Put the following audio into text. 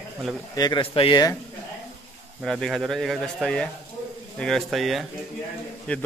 मतलब एक रास्ता ये है, मेरा दिखा दे रहा है, एक रास्ता ये है, एक रास्ता ये है, ये।